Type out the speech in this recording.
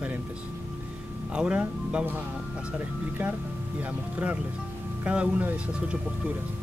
Diferentes. Ahora vamos a pasar a explicar y a mostrarles cada una de esas 8 posturas.